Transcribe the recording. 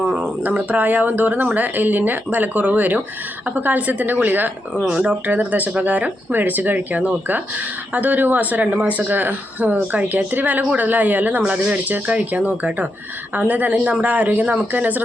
നമ്മൾ പ്രായമാവും തോറും നമ്മുടെ എല്ലിന് ബലക്കുറവ് വരും. അപ്പോൾ കാൽസ്യത്തിൻ്റെ ഗുളിക ഡോക്ടറുടെ നിർദ്ദേശപ്രകാരം മേടിച്ച് കഴിക്കാൻ നോക്കുക. അതൊരു മാസം 2 മാസമൊക്കെ കഴിക്കുക. ഇത്തിരി വില കൂടുതലായാലും നമ്മളത് മേടിച്ച് കഴിക്കാൻ നോക്കുക കേട്ടോ. അന്ന് തന്നെ നമ്മുടെ ആരോഗ്യം നമുക്ക് തന്നെ.